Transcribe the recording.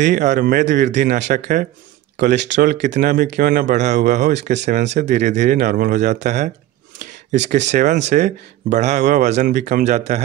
और मेद वृद्धि नाशक है। कोलेस्ट्रॉल कितना भी क्यों न बढ़ा हुआ हो, इसके सेवन से धीरे धीरे नॉर्मल हो जाता है। इसके सेवन से बढ़ा हुआ वज़न भी कम जाता है।